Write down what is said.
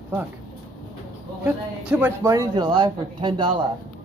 Fuck. Got too much money to lie for $10.